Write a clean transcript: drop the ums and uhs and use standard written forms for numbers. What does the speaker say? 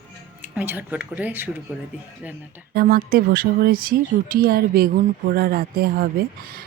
আমি ঝটপট করে শুরু করে দিই রান্নাটা। মাখতে বসে পড়েছি, রুটি আর বেগুন পোড়া রাতে হবে।